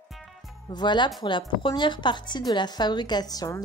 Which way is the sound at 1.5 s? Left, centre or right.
Left.